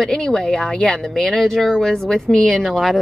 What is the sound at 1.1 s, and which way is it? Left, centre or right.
Speech, centre.